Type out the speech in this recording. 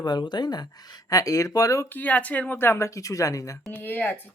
পারবো, তাই না? হ্যাঁ, এরপরেও কি আছে এর মধ্যে আমরা কিছু জানি না। এ আছে।